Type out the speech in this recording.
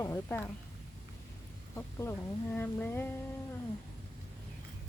หลงหรือเปล่า ฮกหลงงามแล้ว